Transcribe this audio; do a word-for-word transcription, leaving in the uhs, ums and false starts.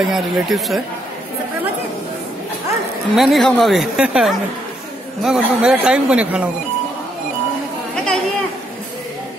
यहाँ रिलेटिव्स है। मैं नहीं खाऊंगा अभी, मैं मेरा टाइम को नहीं खाना होगा।